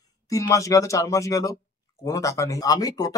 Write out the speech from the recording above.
3 মাস গেল, 4 মাস গেল, কোনো টাকা নেই। আমি টোটাল।